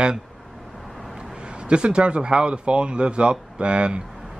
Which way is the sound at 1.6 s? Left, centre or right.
Right.